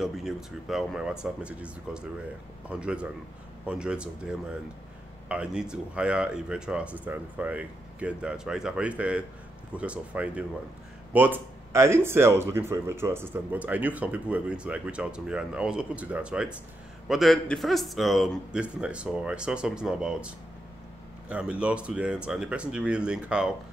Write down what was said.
Not being able to reply all my WhatsApp messages because there were hundreds and hundreds of them, and I need to hire a virtual assistant if I get that, right? I've already started the process of finding one. But I didn't say I was looking for a virtual assistant, but I knew some people were going to like reach out to me, and I was open to that, right? But then the first this thing I saw something about a law student, and the person didn't really link how.